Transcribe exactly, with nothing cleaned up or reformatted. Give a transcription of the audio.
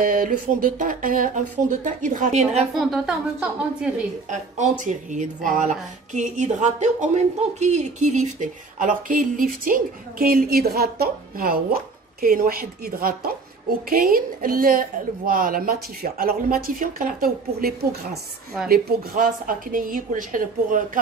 Le fond de teint, un fond de teint hydraté. Un fond de teint en même temps anti-rides. Anti-rides, voilà. Qui est hydraté en même temps qui qui lifté. Alors كاين lifting، كاين l'hydratant، ها هو كاين واحد hydratant وكاين voilà matifiant. Alors ال matifiant كنعطيو pour les peaux grasses، les peaux grasses acnéiques ولا شي حاجة pour.